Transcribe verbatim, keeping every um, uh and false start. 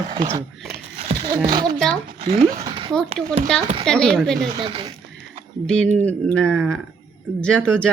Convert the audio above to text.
কিছু। দাও। হুম। ফটো দাও, তাহলে বেরো যাবো। দিন যত।